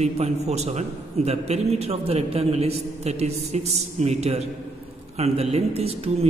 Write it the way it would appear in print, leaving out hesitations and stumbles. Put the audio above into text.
3.47. The perimeter of the rectangle is 36 meter and the length is 2